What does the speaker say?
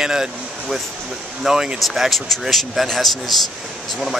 With knowing its backstroke tradition, Ben Hessen is one of my